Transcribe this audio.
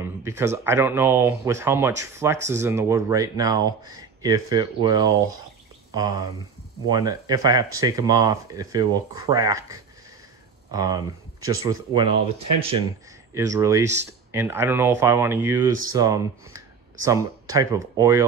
Because I don't know with how much flex is in the wood right now, if it will, if I have to take them off, if it will crack just with when all the tension is released. And I don't know if I want to use some type of oil.